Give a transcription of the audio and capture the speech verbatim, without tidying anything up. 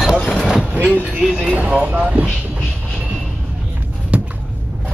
Easy, easy. Hold on.